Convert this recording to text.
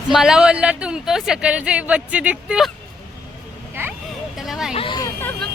मला बोलला, "तुम तो शकल से बच्चे दिखते हो." काय त्याला माहिती.